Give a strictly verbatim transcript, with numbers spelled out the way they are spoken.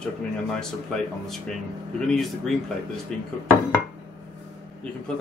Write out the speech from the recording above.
Juggling a nicer plate on the screen. You're going to use the green plate that it's being cooked on. You can put